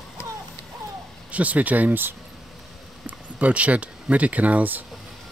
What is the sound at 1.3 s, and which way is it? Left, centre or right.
Speech, centre.